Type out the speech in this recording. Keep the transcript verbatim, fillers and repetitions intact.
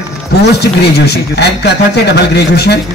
Post graduation and Kathak से double graduation.